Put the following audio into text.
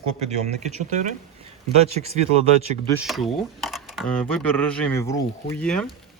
Склопідйомники 4. Датчик світла, датчик дощу. Вибір режимів руху є.